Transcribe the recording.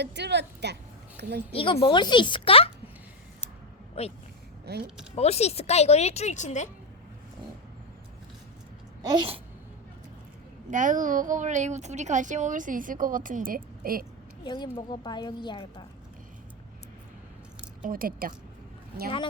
뚫었다. 그만. 이거 먹을 수 있을까? Wait. 응? 먹을 수 있을까? 이거 일주일치인데? 나도 먹어볼래. 이거 둘이 같이 먹을 수 있을 것 같은데. 예. 여기 먹어봐. 여기 얇아. 오, 됐다. 안녕. 나는.